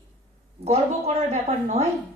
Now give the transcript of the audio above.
গর্ব করার ব্যাপার নয়?